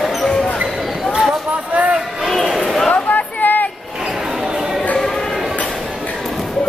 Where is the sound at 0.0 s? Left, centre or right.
Centre.